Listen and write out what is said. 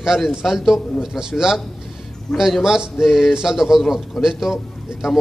En Salto, en nuestra ciudad, un año más de Salto Hot Rod. Con esto estamos.